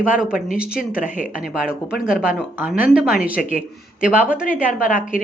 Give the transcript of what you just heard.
પરિવારો પણ નિશ્ચિંત રહે અને બાળકો પણ ગરબાનો આનંદ માણી શકે તે બાબતોને ધ્યાનમાં રાખીને.